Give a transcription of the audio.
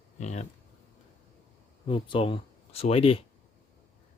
นี่ครับ รูปทรงสวยดี